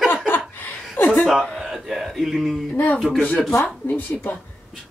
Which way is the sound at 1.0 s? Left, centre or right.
Left.